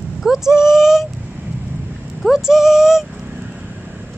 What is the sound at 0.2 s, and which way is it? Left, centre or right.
Speech, centre.